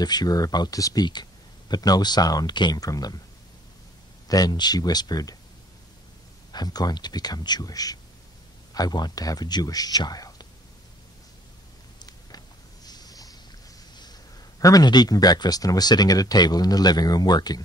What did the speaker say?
If she were about to speak, but no sound came from them. Then she whispered, "I'm going to become Jewish. I want to have a Jewish child." Herman had eaten breakfast and was sitting at a table in the living room working.